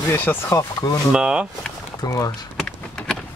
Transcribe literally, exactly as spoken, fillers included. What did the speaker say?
Mówiłeś o schowku, no. No. Tu masz.